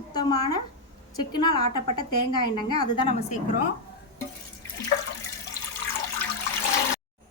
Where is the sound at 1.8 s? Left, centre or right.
Left.